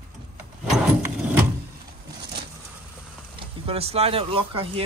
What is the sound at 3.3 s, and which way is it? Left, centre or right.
Speech, centre.